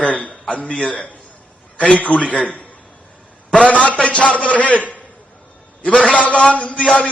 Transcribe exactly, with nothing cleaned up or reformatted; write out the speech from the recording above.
அந்நிய கைக்கூலிகள், பிற நாட்டை சார்ந்தவர்கள், இவர்களால் தான் இந்தியாவில்.